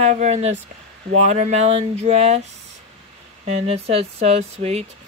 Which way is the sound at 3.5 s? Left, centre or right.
Right.